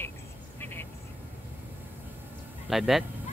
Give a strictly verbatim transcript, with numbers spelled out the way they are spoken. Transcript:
Like that.